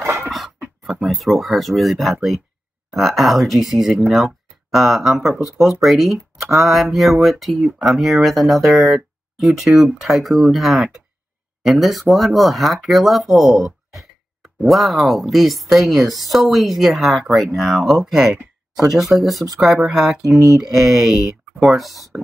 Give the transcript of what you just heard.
Fuck, my throat hurts really badly. Allergy season, you know. I'm Purple Skulls Brady. I'm here with another YouTube Tycoon hack. And this one will hack your level. Wow, this thing is so easy to hack right now. Okay, so just like the subscriber hack, you need a, of course,